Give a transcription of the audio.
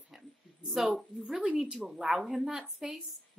him. Mm-hmm. So you really need to allow him that space.